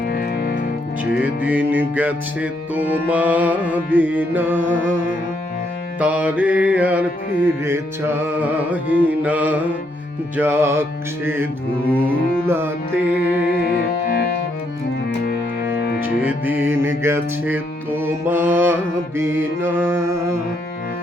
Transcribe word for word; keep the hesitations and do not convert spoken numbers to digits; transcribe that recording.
যেদিন গেছে তোমা বিনা, তারে আর ফিরে চাহি না, যাক সে ধুলাতে। যেদিন গেছে তোমা বিনা।